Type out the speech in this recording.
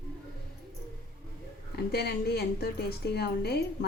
అంతేనండి, ఎంతో టేస్టీగా ఉండే.